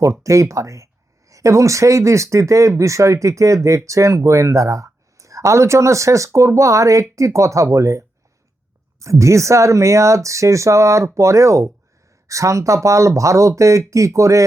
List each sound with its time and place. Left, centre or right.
0.0 s speech: right